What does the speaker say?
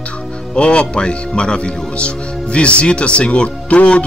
Ó Pai maravilhoso, visita, Senhor, todos